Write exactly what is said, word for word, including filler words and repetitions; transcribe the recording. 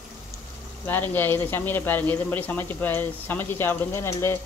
பாருங்க, இதை சமையலை பாருங்கள். இதன்படி சமைச்சு ப சமைச்சு சாப்பிடுங்க. நல்ல.